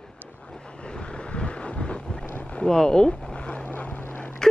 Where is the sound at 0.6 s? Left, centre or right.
Left.